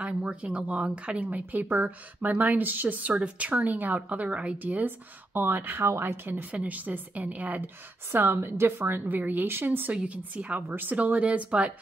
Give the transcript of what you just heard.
I'm working along cutting my paper, my mind is just sort of turning out other ideas on how I can finish this and add some different variations so you can see how versatile it is. But